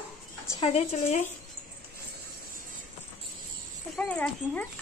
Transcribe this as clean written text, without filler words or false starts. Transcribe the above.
ছাদে চলে যাই, এখানে রাখি। হ্যাঁ।